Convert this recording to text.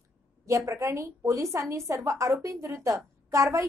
या प्रकरणी पोलिसांनी सर्व आरोपींविरुद्ध कारवाई.